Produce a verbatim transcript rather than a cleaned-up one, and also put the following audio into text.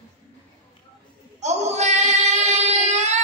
Allah.